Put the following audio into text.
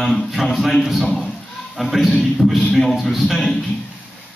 Translate for someone, and basically pushed me onto a stage.